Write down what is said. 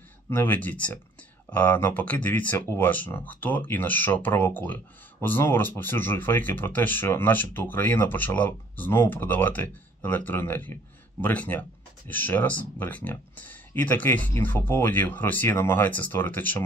Не ведіться. А навпаки, дивіться уважно, хто і на що провокує. От знову розповсюджують фейки про те, що начебто Україна почала знову продавати електроенергію. Брехня. І ще раз брехня. І таких інфоповодів Росія намагається створити чимало.